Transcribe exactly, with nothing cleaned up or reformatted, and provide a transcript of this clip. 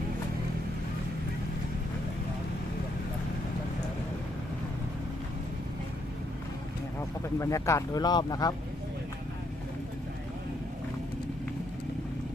นี่ครับก็เป็นบรรยากาศโดยรอบนะครับ